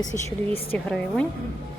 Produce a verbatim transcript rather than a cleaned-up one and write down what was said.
тисяча двісті гривень.